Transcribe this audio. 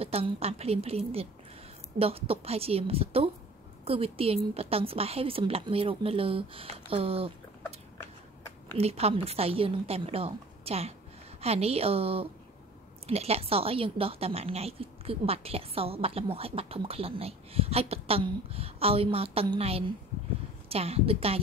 បតឹងបានភ្លាមភ្លាមទៀត ដុសទុកប្រហែលជាមួយសន្ទុះ គឺវាទាញបតឹងស្បែក ហើយវាសម្លាប់មេរោគនៅលើនេះផលមនុស្សស្រីយើងនឹងតែម្ដងចា។ ហើយនេះអ្នកធ្លាក់សអី យើងដោះតែមួយថ្ងៃ គឺបាត់ធ្លាក់ស បាត់លមាស់ ហើយបាត់ធំក្លិនហើយ ហើយបតឹងឲ្យមកតឹងណែនចា ដូចការ។